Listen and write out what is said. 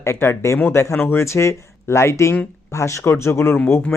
একটা ডেমো দেখানো হয়েছে। Lighting, ভাস্কর্যগুলোর movement.